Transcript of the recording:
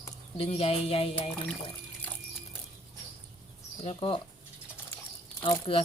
ดึงใยมันออก แล้วก็เอาเกลือ